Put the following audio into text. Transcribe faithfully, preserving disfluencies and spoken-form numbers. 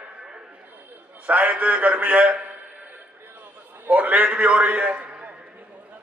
शायद गर्मी है और लेट भी हो रही है।